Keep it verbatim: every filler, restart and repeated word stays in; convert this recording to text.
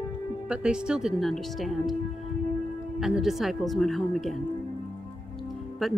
But they still didn't understand, and the disciples went home again. But